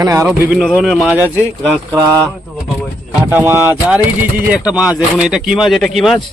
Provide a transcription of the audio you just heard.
এখানে আরো বিভিন্ন ধরনের মাছ আছে, কাঁকড়া, কাটা মাছ, আর এই যে একটা মাছ দেখুন, এটা কি মাছ? এটা কি মাছ?